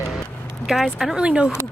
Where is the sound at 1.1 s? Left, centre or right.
Centre.